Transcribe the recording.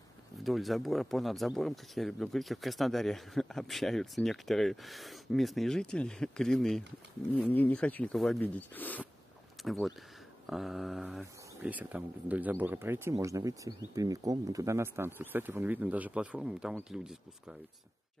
Вдоль забора, понад забором, как я люблю говорить, как в Краснодаре общаются некоторые местные жители, коренные. Не хочу никого обидеть. Вот. Если там вдоль забора пройти, можно выйти прямиком туда на станцию. Кстати, вон видно даже платформу, там вот люди спускаются.